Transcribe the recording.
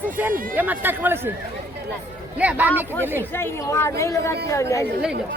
છે ને એમાં જ કાંઈક વળશે. લે બા, મેકી દે, લે. લઈ લો.